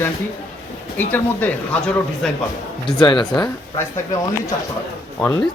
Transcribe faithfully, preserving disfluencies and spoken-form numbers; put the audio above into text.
Guarantee. এইটার মধ্যে হাজারো ডিজাইন পাবেন। ডিজাইন আছে, হ্যাঁ। প্রাইস থাকবে অনলি চারশো টাকা। অনলি।